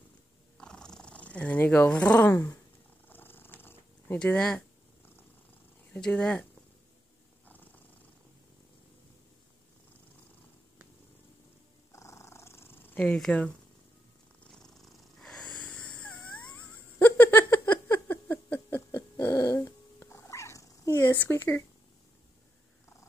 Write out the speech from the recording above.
And then you go, vroom. You do that? You do that? There you go. Yeah, squeaker.